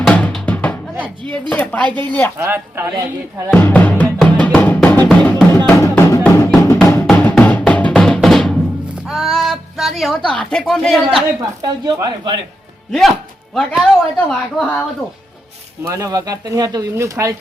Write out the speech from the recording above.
અલે જેડી ભાઈ જઈ લે. હા, તારી. જેઠાલાલ, તમારે આ તારી હવે તો હાથે કોમ નહીં આવતા. મારે ભાગતા આવજો. ભારે ભારે. લ્યો, વગાડો હોય તો વાગો આવે તો. મને વગાડતો નહીં આવતો, એમનું ખાલી.